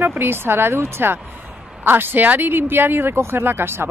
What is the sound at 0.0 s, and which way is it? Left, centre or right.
Speech, right.